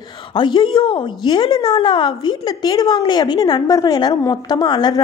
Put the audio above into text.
ஐயோ 7 நாளா வீட்டில் தேடுவாங்களே அப்படின்னு நண்பர்கள் எல்லாரும் மொத்தமாக அலற.